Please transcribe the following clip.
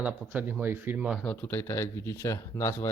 Na poprzednich moich filmach, no tutaj tak jak widzicie, nazwa.